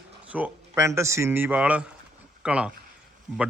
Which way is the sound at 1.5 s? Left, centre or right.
Right.